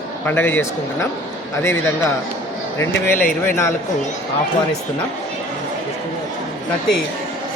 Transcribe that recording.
పండగ చేసుకుంటున్నాం. అదేవిధంగా 2024కు ఆహ్వానిస్తున్నాం. ప్రతి